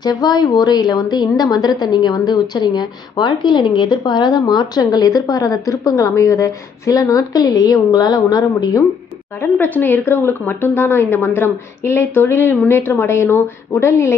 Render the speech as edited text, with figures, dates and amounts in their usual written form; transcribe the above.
செவ்வாய் ஓரையில் வந்து இந்த மந்திரத்தை நீங்கள் வந்து உச்சரிங்க. வாழ்க்கையில் நீங்கள் எதிர்பாராத மாற்றங்கள், எதிர்பாராத திருப்பங்கள் அமைவதை சில நாட்களிலேயே உங்களால் உணர முடியும். கடன் பிரச்சனை இருக்கிறவங்களுக்கு மட்டும்தானா இந்த மந்திரம்? இல்லை தொழிலில் முன்னேற்றம் அடையணும், உடல்நிலை.